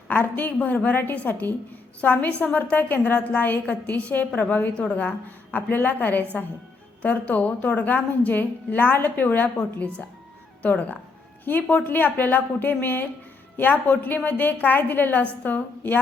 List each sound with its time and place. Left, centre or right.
0.1 s a woman's voice: left